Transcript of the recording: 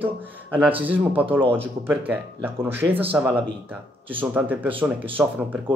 Al narcisismo patologico, perché la conoscenza salva la vita. Ci sono tante persone che soffrono per colpa